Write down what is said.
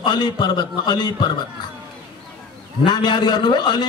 अली पर्वतमा, अली पर्वतमा। नाम याद गर्नुभयो, अली।